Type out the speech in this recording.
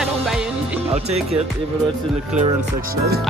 I don't buy anything. I'll take it, even though it's in the clearance section.